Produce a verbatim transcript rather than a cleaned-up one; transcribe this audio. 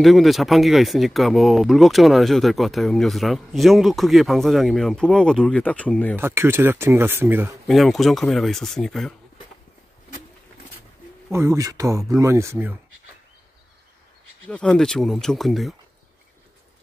군데군데 자판기가 있으니까 뭐 물 걱정은 안 하셔도 될 것 같아요. 음료수랑. 이 정도 크기의 방사장이면 푸바오가 놀기에 딱 좋네요. 다큐 제작팀 같습니다. 왜냐면 고정 카메라가 있었으니까요. 와, 여기 좋다. 물만 있으면. 혼자 사는 데 치고는 엄청 큰데요?